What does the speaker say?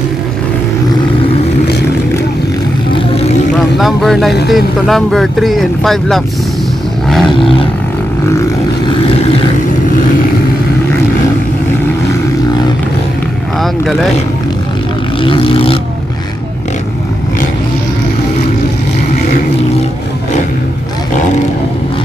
From number 19 to number 3 in 5 laps. Ang galing.